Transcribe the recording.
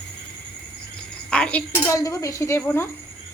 আর একটু জল দেবো, বেশি দেবো না।